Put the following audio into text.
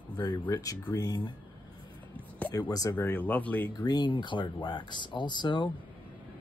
Very rich green. It was a very lovely green colored wax also.